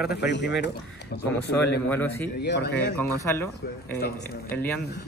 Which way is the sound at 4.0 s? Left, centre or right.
Left.